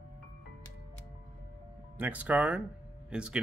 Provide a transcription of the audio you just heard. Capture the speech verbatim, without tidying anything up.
Next card is gonna